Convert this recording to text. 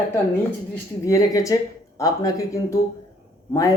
একটা নিচ দৃষ্টি দিয়ে রেখেছে, আপনাকে কিন্তু মায়ের।